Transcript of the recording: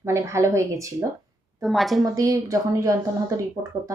মানে ভালো হয়ে গেছিলো। তো মাঝের মধ্যেই যখনই যন্ত্রণা হতো রিপোর্ট করতাম।